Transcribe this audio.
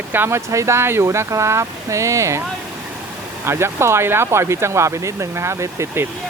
กรัมก็ใช้ได้อยู่นะครับนี่ อาจจะปล่อยแล้วปล่อยผิดจังหวะไปนิดนึงนะครับเลยติดติด